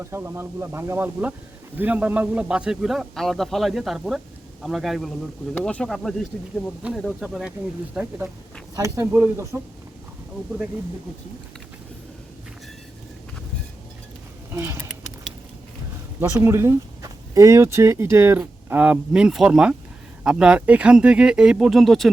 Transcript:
শ্যাওলা মালগুলা, ভাঙ্গা মালগুলা, 2 নম্বর মালগুলো বাছাই করে আলাদা ফালাই দিয়ে তারপরে আমরা গাড়িগুলো লোড করি। তো দর্শক, আপনার যে স্টিক দিতে বলতেছেন এটা হচ্ছে আপনার 1 মিনিট স্ট্রাইক। এটা সাইজ টাইম বলে দিই দর্শক, আমি উপরে থেকে ইট বের করছি। দর্শক মন্ডলী, এই হচ্ছে ইটের মেইন ফর্মা। আপনার এখান থেকে এই পর্যন্ত হচ্ছে।